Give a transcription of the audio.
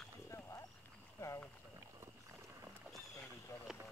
Is there what? No, I wouldn't say. It's gonna be better.